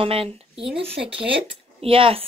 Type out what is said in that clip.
Woman. Enos a kid? Yes.